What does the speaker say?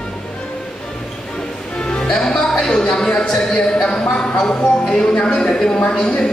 Ɛmma ɛyɛ Onyame akyɛdeɛ, ɛmma awoɔ ɛyɛ Onyame na ɛde ma, ɛnyɛ.